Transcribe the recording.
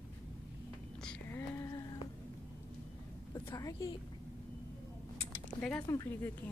Child. But Target, they got some pretty good